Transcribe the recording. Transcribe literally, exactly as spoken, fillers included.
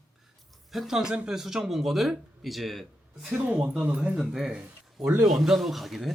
패턴 샘플 수정 본 거를 이제 새로운 원단으로 했는데 원래 원단으로 가기도 했.